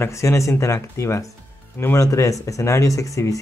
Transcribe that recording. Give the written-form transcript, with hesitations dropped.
Atracciones interactivas. Número 3. Escenarios exhibicionistas.